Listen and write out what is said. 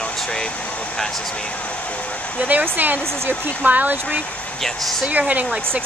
Going straight, and passes me and move forward. Yeah, they were saying this is your peak mileage week? Yes. So you're hitting like 6.